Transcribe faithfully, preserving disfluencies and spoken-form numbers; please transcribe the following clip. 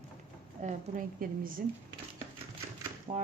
E, bu renklerimizin.